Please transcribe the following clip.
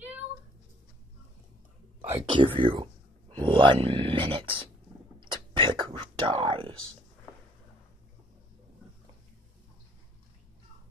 I give you 1 minute to pick who dies.